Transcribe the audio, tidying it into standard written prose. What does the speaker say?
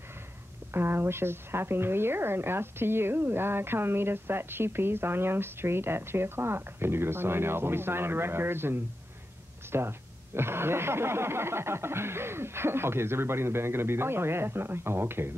wishes Happy New Year and us to you. Come and meet us at Cheapies on Yonge Street at 3 o'clock. And you're going to sign albums. We'll be signing records and stuff. Okay, is everybody in the band going to be there? Oh, yeah, definitely. Oh, okay.